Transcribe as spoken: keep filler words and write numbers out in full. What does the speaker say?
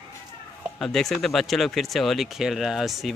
अब देख सकते हैं बच्चे लोग फिर से होली खेल रहा है। शिव।